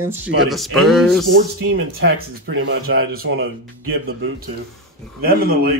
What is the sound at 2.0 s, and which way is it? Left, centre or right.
A man's voice, right.